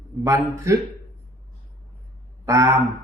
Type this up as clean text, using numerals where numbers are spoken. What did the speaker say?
บันทึก ตาม